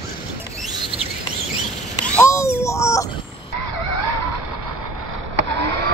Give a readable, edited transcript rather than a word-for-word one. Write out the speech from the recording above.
Oh!